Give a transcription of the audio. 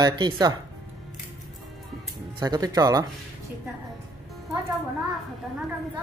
Cái sao? Sao có tới trò lắm? Nó cho bọn nó.